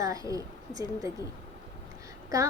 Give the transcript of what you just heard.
है जिंदगी का.